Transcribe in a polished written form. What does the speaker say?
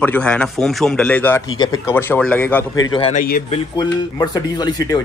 पर जो है ना फोम शोम डलेगा, ठीक है, फिर कवर शवर लगेगा, तो फिर जो है ना ये बिल्कुल मर्सिडीज वाली सीटें हो।